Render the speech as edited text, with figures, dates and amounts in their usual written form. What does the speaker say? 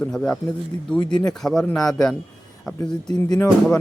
হবে। আপনি যদি 2 দিনে খাবার না দেন, আপনি যদি 3 দিনেও খাবার